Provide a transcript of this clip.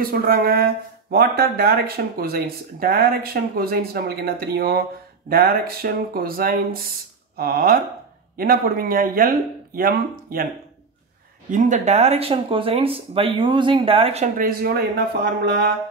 சொல்றாங்க? What are direction cosines? Direction cosines நம்மளுக்கு என்ன தெரியும்? Direction cosines R என்ன போடுவீங்க? L M N. இந்த direction cosines by using direction ரேஷியோல என்ன ஃபார்முலா?